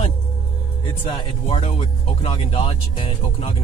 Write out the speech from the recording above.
It's Eduardo with Okanagan Dodge and Okanagan.